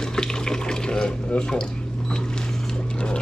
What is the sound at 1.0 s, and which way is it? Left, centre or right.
Speech, left.